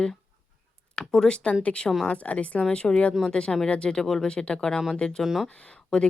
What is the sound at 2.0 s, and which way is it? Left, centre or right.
Speech, left.